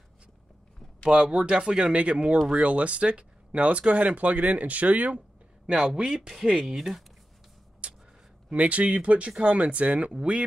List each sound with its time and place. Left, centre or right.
1.1 s speech: right
5.7 s speech: right; by 7.1 s centre
7.8 s a sound: right
8.5 s speech: right